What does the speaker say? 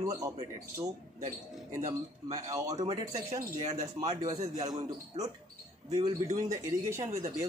Operated. So that in the automated section, there are the smart devices we are going to put. We will be doing the irrigation with the.